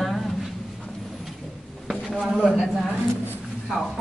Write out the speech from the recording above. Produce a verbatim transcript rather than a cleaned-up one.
ระวังหล่นนะจ๊ะ เขา